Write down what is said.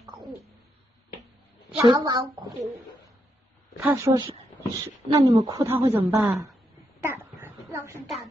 哭，哇哇哭。他说是，那你们哭他会怎么办？打，老师打。